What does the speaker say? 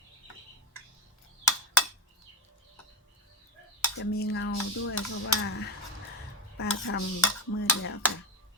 จะมีเงาด้วยเพราะว่า ป้าทำมืดแล้วค่ะ